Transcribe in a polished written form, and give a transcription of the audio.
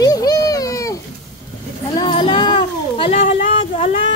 Hala, hala, hala, hala, hala.